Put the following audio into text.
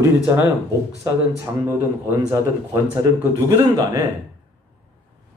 우리는 있잖아요. 목사든 장로든 권사든 권사든 그 누구든 간에.